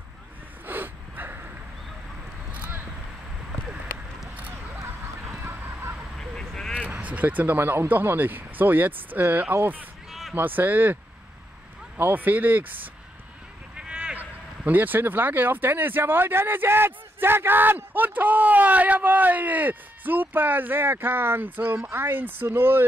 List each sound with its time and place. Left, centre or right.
0.7 s snort: right
6.1 s vehicle: centre
6.9 s speech: right
12.0 s speech: right
13.7 s a sound: centre
14.1 s speech: right